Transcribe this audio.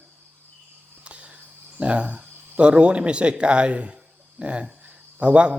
นะตัวรู้นี่ไม่ใช่กาย นะภาวะของ